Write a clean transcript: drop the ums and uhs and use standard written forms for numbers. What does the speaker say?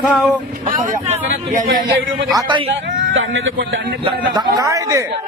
आता धान्याचे धान्य. काय ते?